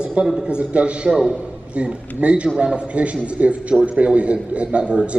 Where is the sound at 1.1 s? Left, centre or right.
Centre.